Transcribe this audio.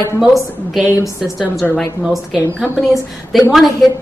Like most game systems or like most game companies, they want to hit